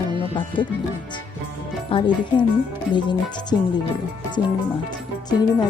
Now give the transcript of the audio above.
অন্য পাত্রে তুলে নিচ্ছি। আর এদিকে আমি ভেজে নিচ্ছি চিংড়িগুলো, চিংড়ি মাছ।